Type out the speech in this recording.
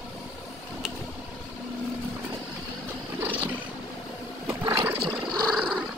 (no speech)